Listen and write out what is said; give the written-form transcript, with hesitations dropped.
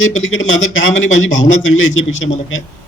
पलीकडे माझं काम आणि माझी भावना चांगली आहे, याच्यापेक्षा मला काय.